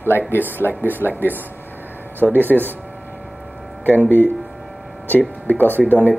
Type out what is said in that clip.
Like this, like this, like this. So this is can be cheap because we don't need.